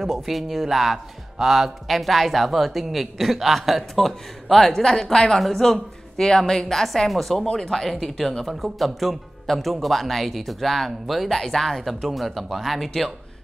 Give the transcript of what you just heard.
Bộ phim như là em trai giả vờ tinh nghịch. Thôi rồi chúng ta sẽ quay vào nội dung. Thì mình đã xem một số mẫu điện thoại trên thị trường ở phân khúc tầm trung. Tầm trung của bạn này thì thực ra với đại gia thì tầm trung là tầm khoảng 20 triệu.